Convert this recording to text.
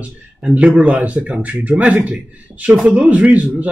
and liberalized the country dramatically. So for those reasons,